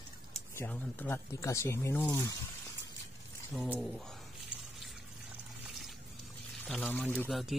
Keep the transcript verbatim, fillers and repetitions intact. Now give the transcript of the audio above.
Jangan telat dikasih minum. Tuh, tanaman juga.